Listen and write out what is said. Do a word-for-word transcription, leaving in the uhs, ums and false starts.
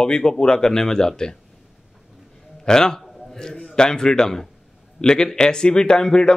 Hobby को पूरा करने में जाते हैं, है ना, टाइम फ्रीडम है। लेकिन ऐसी भी टाइम फ्रीडम।